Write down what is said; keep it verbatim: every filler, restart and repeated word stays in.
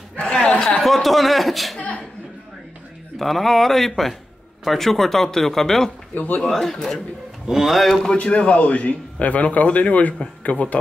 Cotonete. Tá na hora aí, pai. Partiu cortar o teu cabelo? Eu vou junto, quero ver. Vamos lá, eu que vou te levar hoje, hein? É, vai no carro dele hoje, pai. Que eu vou estar.